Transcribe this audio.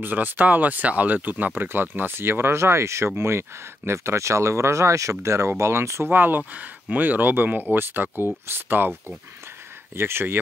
Зросталося, але тут, наприклад, у нас є врожай, щоб ми не втрачали врожай, щоб дерево балансувало, ми робимо ось таку вставку. Якщо є